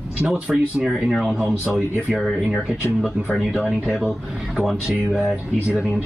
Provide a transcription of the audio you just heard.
No, it's for use in your own home. So if you're in your kitchen looking for a new dining table, go on to Easy Living.